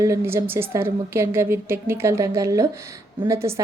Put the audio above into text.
నిజం చేస్తారు. ముఖ్యంగా వీరు టెక్నికల్ రంగాల్లో ఉన్నత.